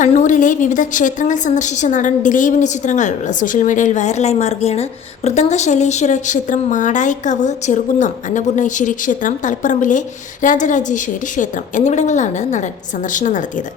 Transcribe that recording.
കണ്ണൂരിലെ വിവിധ ക്ഷേത്രങ്ങൾ സന്ദർശിച്ച നടൻ ദിലീപിന്റെ ചിത്രങ്ങൾ സോഷ്യൽ മീഡിയയിൽ വൈറലായി മാറുകയാണ്. മൃദംഗശൈലേശ്വര ക്ഷേത്രം, മാടായിക്കാവ്, ചെറുകുന്നം അന്നപൂർണേശ്വരി ക്ഷേത്രം, തളിപ്പറമ്പിലെ രാജരാജേശ്വരി ക്ഷേത്രം എന്നിവിടങ്ങളിലാണ് നടൻ സന്ദർശനം നടത്തിയത്.